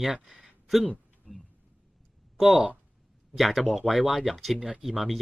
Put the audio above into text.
เงี้ย ซึ่ง ก็ อยากจะบอกไว้ว่าอย่างชินอิมามิ